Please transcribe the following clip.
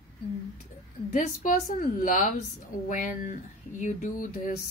This person loves when you do this.